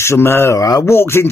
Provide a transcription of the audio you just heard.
Samara. I walked into